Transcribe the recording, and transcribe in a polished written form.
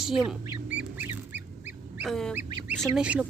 Їм пшеничну.